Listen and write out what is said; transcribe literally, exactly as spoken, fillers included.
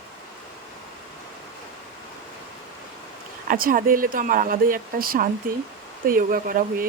আর ছাদে এলে তো আমার আলাদাই একটা শান্তি। তো যোগা করা হয়ে।